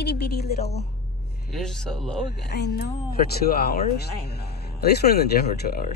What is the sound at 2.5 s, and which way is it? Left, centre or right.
Speech, left.